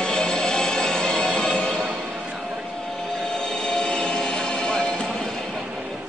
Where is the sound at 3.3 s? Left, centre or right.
Centre.